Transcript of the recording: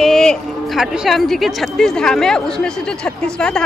खाटू श्याम जी के 36 धाम है, उसमें से जो 36वां धाम।